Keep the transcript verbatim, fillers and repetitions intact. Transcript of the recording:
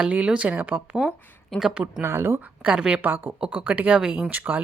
పల్లీలు, శనగపప్పు, ఇంకా పుట్నాలు, కరివేపాకు ఒక్కొక్కటిగా వేయించుకోవాలి.